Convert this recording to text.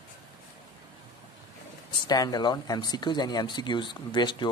Standalone MCQs, यानी MCQs based जो।